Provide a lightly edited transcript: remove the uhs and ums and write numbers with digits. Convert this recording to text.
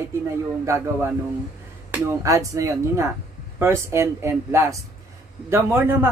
Na yung gagawa nung ads na yon. Yun nga, first and last. The more na